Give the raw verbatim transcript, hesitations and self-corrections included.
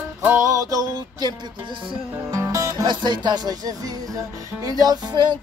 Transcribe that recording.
Roda o tempo e o coração, aceita as leis da vida, ainda à frente.